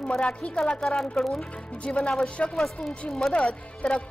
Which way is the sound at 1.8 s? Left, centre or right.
Left.